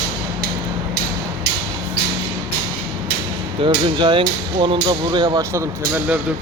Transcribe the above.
4. ayın 10'unda buraya başladım. Temelleri.